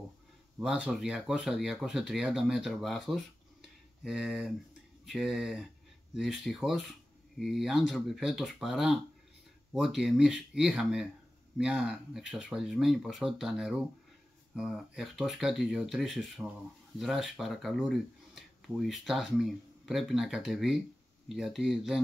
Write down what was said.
Βάθος 200-230 μέτρα βάθος, και δυστυχώς οι άνθρωποι φέτος, παρά ότι εμείς είχαμε μια εξασφαλισμένη ποσότητα νερού, εκτός κάτι γεωτρήσεις δράση παρακαλούρη που η στάθμη πρέπει να κατεβεί γιατί δεν